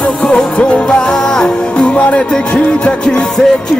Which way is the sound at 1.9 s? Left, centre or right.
Left.